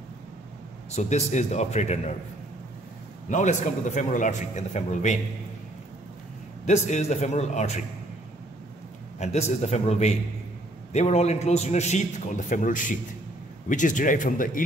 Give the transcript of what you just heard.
So this is the obturator nerve. Now let's come to the femoral artery and the femoral vein. This is the femoral artery and this is the femoral vein. They were all enclosed in a sheath called the femoral sheath, which is derived from the